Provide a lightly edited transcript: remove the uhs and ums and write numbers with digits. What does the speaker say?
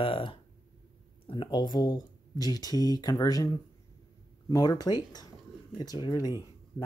An oval GT conversion motor plate. It's really